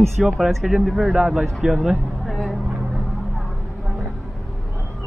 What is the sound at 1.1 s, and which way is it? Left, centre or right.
Speech, centre.